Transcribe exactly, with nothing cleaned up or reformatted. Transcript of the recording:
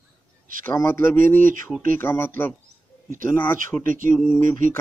इसका मतलब ये नहीं है छोटे का मतलब इतना छोटे कि उनमें भी।